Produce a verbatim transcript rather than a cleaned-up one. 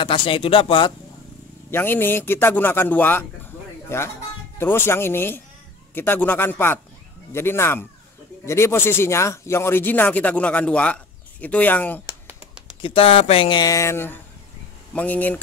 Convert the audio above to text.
Atasnya itu dapat. Yang ini kita gunakan dua ya. Terus yang ini kita gunakan empat. Jadi enam. Jadi posisinya yang original kita gunakan dua, itu yang kita pengen menginginkan.